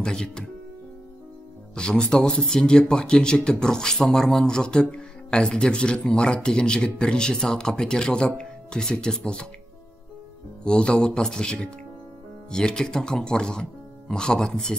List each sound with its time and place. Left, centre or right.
0.0 s speech: centre
1.8 s speech: centre
10.6 s speech: centre